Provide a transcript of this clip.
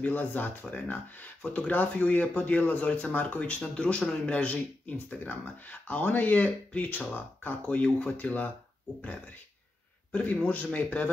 Bila zatvorena. Fotografiju je podijelila Zorica Marković na društvenoj mreži Instagram, a ona je pričala kako je uhvatila u prevari. Prvi muž me je prevario.